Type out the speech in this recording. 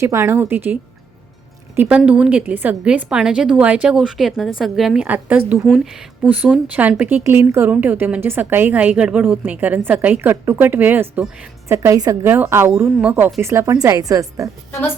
पानं होती जी, ती पण धुवून घेतली. सगळीच पानं जे धुवायच्या गोष्टी आहेत ना, त्या सगळ्या मी आत्ताच धुवून पुसून छानपैकी क्लीन करून ठेवते, म्हणजे सकाळी घाई गडबड होत नाही, कारण सकाळी cut to cut वेळ असतो. सकाळी सगळं आवरून मग ऑफिसला पण जायचं असतं. नमस्कार.